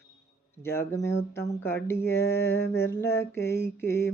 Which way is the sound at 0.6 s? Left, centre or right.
Centre.